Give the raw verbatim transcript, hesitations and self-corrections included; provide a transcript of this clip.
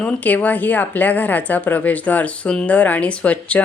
म्हणून केव्हाही आपल्या घराचा प्रवेशद्वार सुंदर आणि स्वच्छ.